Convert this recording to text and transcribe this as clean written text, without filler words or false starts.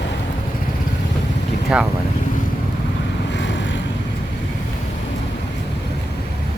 กินข้าวก่อนนะ